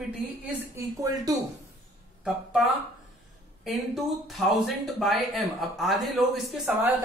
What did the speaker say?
Is equal to kappa into 1000 by m। अब आधे लोग इसके सवाल।